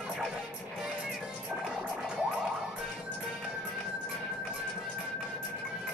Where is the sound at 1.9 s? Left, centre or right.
Centre.